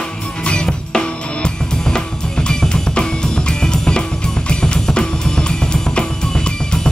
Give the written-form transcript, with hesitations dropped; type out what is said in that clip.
(no speech)